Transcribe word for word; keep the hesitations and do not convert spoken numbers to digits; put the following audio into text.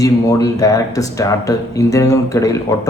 മോഡിൽ direct start, ഇന്ധനങ്ങൾക്കിടയിൽ auto.